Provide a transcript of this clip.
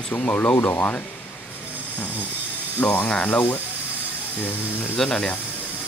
Xuống màu lâu đỏ đấy, đỏ ngả lâu ấy, thì rất là đẹp.